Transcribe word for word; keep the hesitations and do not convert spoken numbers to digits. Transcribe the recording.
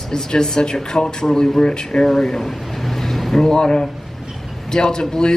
Is just such a culturally rich area. There are a lot of Delta blues.